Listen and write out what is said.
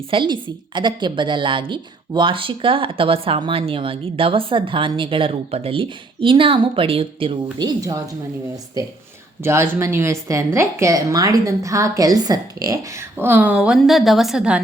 ಸಲ್ಲಿಸಿ ಅದಕ್ಕೆ ಬದಲಾಗಿ ವಾರ್ಷಿಕ ಅಥವಾ ಸಾಮಾನ್ಯವಾಗಿ ದವಸ ಧಾನ್ಯಗಳ ರೂಪದಲ್ಲಿ ಇನಾಮು ಪಡೆಯುತ್ತಿರುವುದೇ ಜಾಜ್ಮನಿ ವ್ಯವಸ್ಥೆ. ಜಾಜ್ಮನಿ ವ್ಯವಸ್ಥೆ ಅಂದರೆ ಮಾಡಿದಂತಹ ಕೆಲಸಕ್ಕೆ ಒಂದು ದವಸ ಧಾನ್ಯ.